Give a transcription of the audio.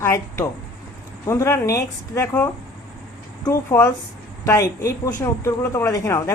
আয়ত্ত। বন্ধুরা, নেক্সট দেখো, true false type, এই প্রশ্নের উত্তরগুলো তোমরা দেখে নাও।